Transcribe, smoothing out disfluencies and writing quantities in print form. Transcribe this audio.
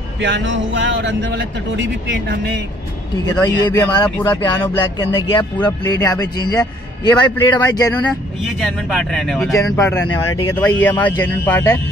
Piano हुआ है और अंदर वाला कटोरी भी पेंट हमने। ठीक है, तो भाई ये भी हमारा पूरा पियानो ब्लैक के अंदर किया है, पूरा प्लेट यहाँ पे चेंज है। ये भाई प्लेट हमारी जेन्युइन है, ये जेन्युइन पार्ट रहने वाला है। ये जेन्युइन पार्ट रहने वाला है। ठीक है, तो भाई ये हमारा जेन्युइन पार्ट है।